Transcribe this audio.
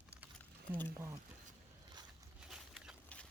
หมุนพร้อม